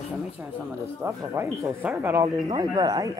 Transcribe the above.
Let me turn some of this stuff off. I am so sorry about all this noise, but I